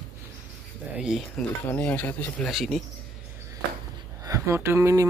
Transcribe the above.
Nah, ini untuk soundnya yang satu sebelah sini. Modem ini.